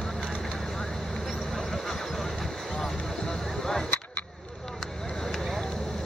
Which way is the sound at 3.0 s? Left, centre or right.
Centre.